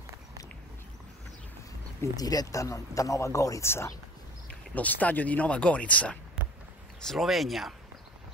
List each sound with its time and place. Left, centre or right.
2.1 s speech: left
3.6 s speech: left
4.5 s speech: left
7.0 s speech: centre